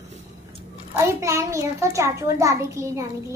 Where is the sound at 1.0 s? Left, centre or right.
Centre.